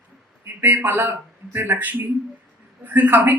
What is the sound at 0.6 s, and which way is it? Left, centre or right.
Speech, right.